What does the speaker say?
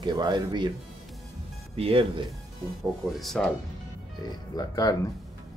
Que va a hervir, pierde un poco de sal la carne.